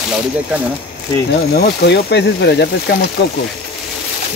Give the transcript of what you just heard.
La orilla del caño, ¿no? Sí. No, no hemos cogido peces, pero ya pescamos cocos.